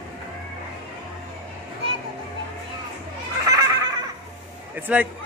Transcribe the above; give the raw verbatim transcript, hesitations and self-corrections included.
It's like.